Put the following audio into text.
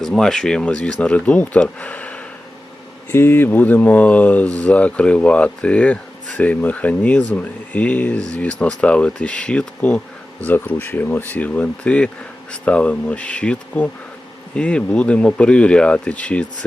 Змащуємо, звісно, редуктор і будемо закривати цей механізм і, звісно, ставити щітку. Закручуємо всі гвинти, ставимо щітку і будемо перевіряти, чи це.